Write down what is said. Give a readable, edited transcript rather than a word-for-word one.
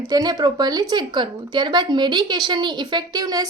તેને properly check કરવું. ત્યારબાદ મેડિકેશનની ઇફેક્ટિવનેસ.